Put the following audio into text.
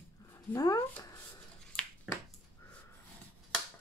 Voilà.